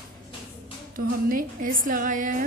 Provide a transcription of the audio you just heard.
तो हमने S लगाया है।